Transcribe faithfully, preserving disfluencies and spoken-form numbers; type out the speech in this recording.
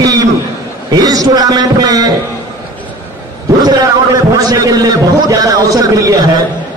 Team इस tournament में दूसरे राउंड में पहुंचने के लिए बहुत ज्यादा अवसर मिल गया है।